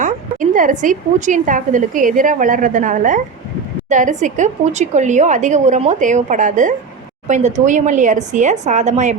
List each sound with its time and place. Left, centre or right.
0.0 s a woman's voice: right